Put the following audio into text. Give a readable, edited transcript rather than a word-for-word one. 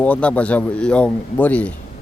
온난방용 머리.